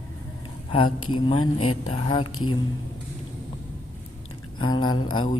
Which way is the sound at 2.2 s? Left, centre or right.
Left.